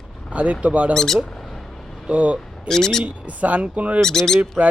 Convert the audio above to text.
Aditya bird হাউসে। তো এই সানকুনের বেবির প্রাইস।